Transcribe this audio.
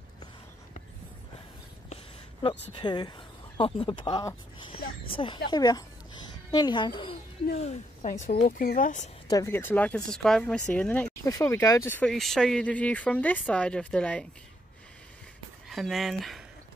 Lots of poo on the path. So here we are, nearly home. No. Thanks for walking with us. Don't forget to like and subscribe, and we'll see you in the next. Before we go, I just thought we'd show you the view from this side of the lake. And then